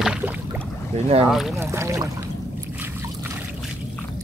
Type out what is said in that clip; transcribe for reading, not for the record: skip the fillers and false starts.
Để nó ăn. Cái này ăn.